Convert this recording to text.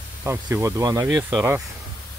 Там всего два навеса, раз.